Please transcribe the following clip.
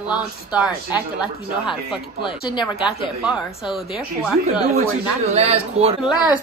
Alone start acting like you know how to fucking play. Just never got that far. So therefore, I feel like do what you did in the last quarter. The last